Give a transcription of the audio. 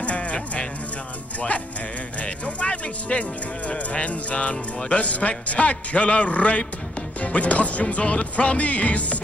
Depends on what. So why be stingy? It depends on what. The spectacular rape, with costumes ordered from the East.